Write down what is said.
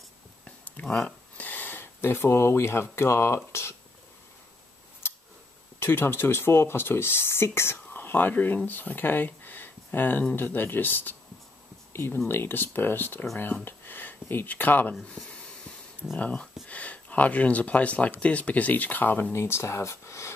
Alright, therefore we have got 2 times 2 is 4, plus 2 is 6 hydrogens, okay, and they're just evenly dispersed around each carbon. Now, hydrogens are placed like this because each carbon needs to have